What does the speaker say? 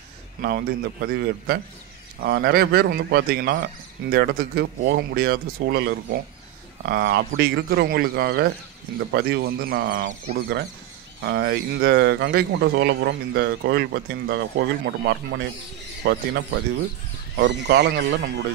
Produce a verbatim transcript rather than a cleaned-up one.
நான் வந்து இந்த பதிவு எடுத்தேன். நிறைய பேர் வந்து பார்த்திங்கன்னா இந்த இடத்துக்கு போக முடியாத சூழல் இருக்கும். அப்படி இருக்கிறவங்களுக்காக இந்த பதிவு வந்து நான் கொடுக்குறேன். இந்த கங்கை கொண்ட சோழபுரம் இந்த கோவில் பற்றி, இந்த கோவில் மற்றும் அரண்மனை பற்றின பதிவு வரும் காலங்களில் நம்மளுடைய.